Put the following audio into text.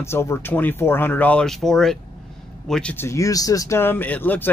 It's over $2,400 for it, which it's a used system. It looks